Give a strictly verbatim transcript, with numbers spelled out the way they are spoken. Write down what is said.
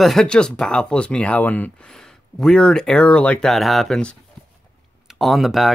That just baffles me how a weird error like that happens. On the back.